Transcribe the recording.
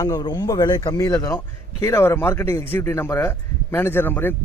நாங்கள் ரொம்ப விலை கம்மியில் தரோம். கீழே வர மார்க்கெட்டிங் எக்ஸிக்யூட்டிவ் நம்பரை, மேனேஜர் நம்பரையும்.